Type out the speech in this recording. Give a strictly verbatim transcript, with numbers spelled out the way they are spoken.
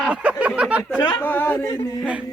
বলতে পারিনি।